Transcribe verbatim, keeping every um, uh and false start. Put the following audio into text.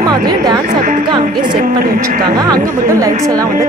மாதிரி டான்ஸ் ஆடுறதுக்கு அங்கேயே செட் பண்ணி வச்சிருக்காங்க. அங்கே மட்டும் லைட்ஸ் எல்லாம் வந்து.